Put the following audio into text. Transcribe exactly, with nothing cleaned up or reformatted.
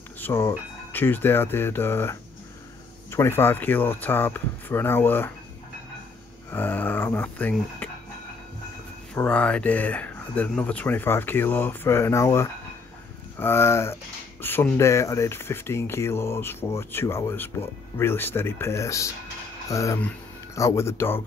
So Tuesday I did a twenty-five kilo tab for an hour, uh, and I think Friday I did another twenty-five kilo for an hour. Uh, Sunday I did fifteen kilos for two hours, but really steady pace. Um, out with the dog.